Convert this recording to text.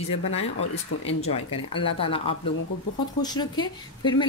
बनाएं और इसको एंजॉय करें। अल्लाह ताला आप लोगों को बहुत खुश रखे। फिर मैं।